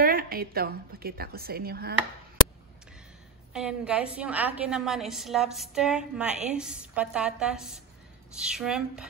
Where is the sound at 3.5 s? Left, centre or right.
Centre.